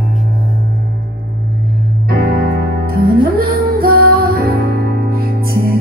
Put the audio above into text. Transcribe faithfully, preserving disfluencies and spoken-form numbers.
더 놀라운 건.